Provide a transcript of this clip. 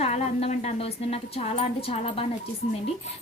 చాలా అందం అంటే అందం వస్తుంది. నాకు చాలా అంటే చాలా బాగా నచ్చేసిందండి.